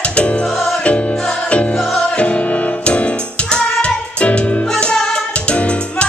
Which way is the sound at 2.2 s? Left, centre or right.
Left.